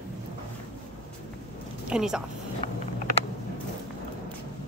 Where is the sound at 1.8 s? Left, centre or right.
Centre.